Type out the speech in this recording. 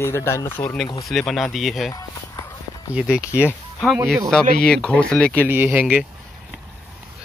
इधर डायनासोर ने घोंसले बना दिए हैं, ये देखिए, ये सब ये घोंसले के लिए हैंगे।